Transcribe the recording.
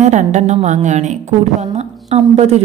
രണ്ടെണ്ണം വാങ്ങുകയാണെങ്കിൽ കൂടി വന്ന 50.